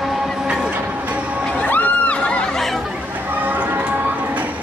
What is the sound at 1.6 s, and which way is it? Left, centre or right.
Music, centre.